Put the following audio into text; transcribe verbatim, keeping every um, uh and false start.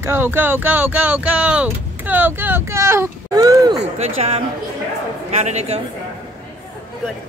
Go, go, go, go, go. Go, go, go. Woo! Good job. How did it go? Good.